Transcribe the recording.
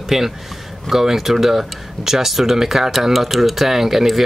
Pin going through the just through the Micarta and not through the tang. And if you